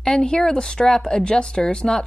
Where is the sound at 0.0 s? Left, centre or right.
Centre.